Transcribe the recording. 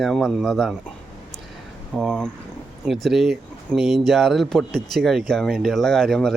ഞാൻ വന്നതാണ്. ഇത്തിരി മീൻചാറിൽ പൊട്ടിച്ച് കഴിക്കാൻ വേണ്ടിയുള്ള കാര്യം.